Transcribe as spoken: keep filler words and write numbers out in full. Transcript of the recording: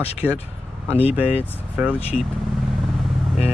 Kit on eBay, it's fairly cheap.